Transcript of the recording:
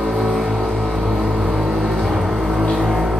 (no speech)